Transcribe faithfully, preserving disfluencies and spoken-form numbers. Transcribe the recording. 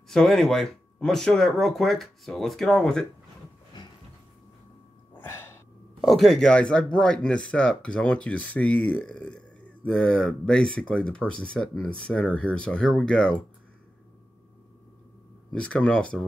So anyway, I'm gonna show that real quick. So let's get on with it. Okay, guys, I brightened this up because I want you to see the basically the person sitting in the center here. So here we go. Just coming off the